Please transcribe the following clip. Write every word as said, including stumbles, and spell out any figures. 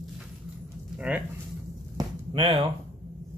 All right. Now,